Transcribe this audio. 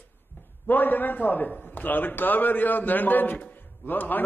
Vay Levent abi. Tarık ne haber ya? Nereden çıktın? Ulan hangi